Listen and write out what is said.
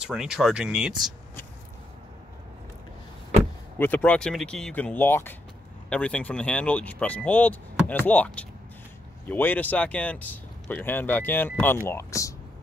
For any charging needs. With the proximity key, you can lock everything from the handle. You just press and hold, and it's locked. You wait a second, put your hand back in, unlocks.